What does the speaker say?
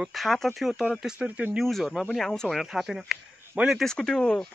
थाहा त थियो, तर त्यस्तरी त्यो न्युजहरूमा पनि आउँछ भनेर थाहा थिएन। मैले त्यसको त्यो।